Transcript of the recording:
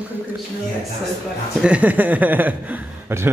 Yeah, that's I don't